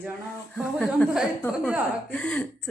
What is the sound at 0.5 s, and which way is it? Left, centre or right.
Speech, centre.